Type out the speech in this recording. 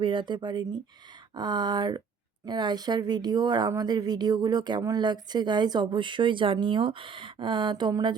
বেরাতে পারিনি। আর রায়সার ভিডিও আর আমাদের ভিডিওগুলো কেমন লাগছে গাইজ অবশ্যই জানিও তোমরা।